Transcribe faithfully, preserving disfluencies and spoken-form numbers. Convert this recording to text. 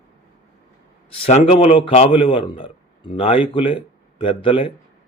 సంఘములో కావలి వారు ఉన్నారు. నాయకులే, పెద్దలే.